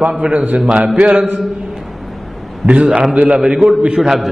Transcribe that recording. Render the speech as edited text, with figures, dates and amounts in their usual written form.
Confidence in my appearance. This is alhamdulillah very good, we should have this.